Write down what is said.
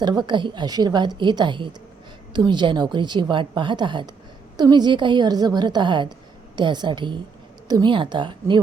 सर्व काही आशीर्वाद येत आहेत. तुम्ही ज्या नोकरीची वाट पाहत आहात, तुम्ही जे काही अर्ज भरत आहात, त्यासाठी तुम्ही आता.